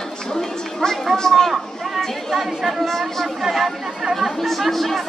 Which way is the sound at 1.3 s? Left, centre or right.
Centre.